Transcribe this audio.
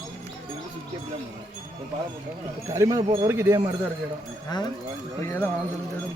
கரிமலை போகிற வரைக்கும் இதே மாதிரி தான் இருக்கு இடம். இப்படியே தான் வளைஞ்சு வளைஞ்சு.